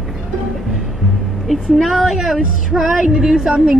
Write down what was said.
It's not like I was trying to do something.